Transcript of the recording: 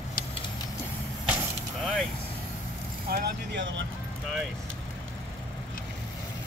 Nice. All right, I'll do the other one. Nice.